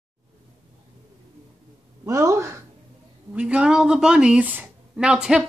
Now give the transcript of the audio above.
Well, we got all the bunnies. Now Tip.